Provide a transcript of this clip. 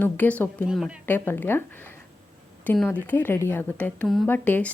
ನುಗ್ಗೆ ಸೊಪ್ಪಿನ ಮೊಟ್ಟೆ ಪಲ್ಯ ತಿನ್ನೋದಕ್ಕೆ ರೆಡಿಯಾಗುತ್ತೆ. ತುಂಬ ಟೇಸ್ಟ್.